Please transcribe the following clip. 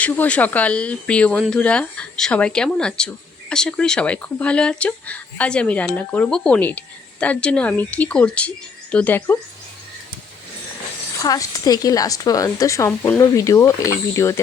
শুভ সকাল প্রিয় বন্ধুরা, সবাই কেমন আছো? আশা করি সবাই খুব ভালো আছো। আজ আমি রান্না করব পনির। তার জন্য আমি কি করছি তো দেখো, ফার্স্ট থেকে লাস্ট পর্যন্ত সম্পূর্ণ ভিডিও এই ভিডিওতে।